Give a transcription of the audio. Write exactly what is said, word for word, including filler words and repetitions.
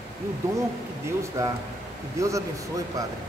E o dom que Deus dá. Que Deus abençoe, Padre.